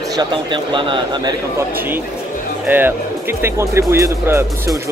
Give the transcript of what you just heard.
Você já está um tempo lá na American Top Team. O que que tem contribuído para o seu jogo?